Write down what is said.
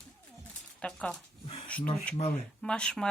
Така штучка. Маршмеллоу.